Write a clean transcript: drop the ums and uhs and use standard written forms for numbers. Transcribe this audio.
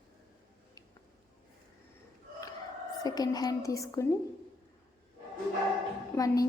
Second hand తీసుకుని 1.